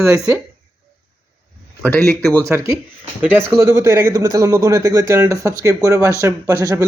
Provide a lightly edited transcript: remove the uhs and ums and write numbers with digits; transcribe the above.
চাইছে, ওটাই লিখতে বলছে আর কি। তো এটা আজকে দেবো। তো এর আগে তোমরা চ্যানেল নতুন হয়ে থাকলে চ্যানেলটা সাবস্ক্রাইব করে পাশে পাশে।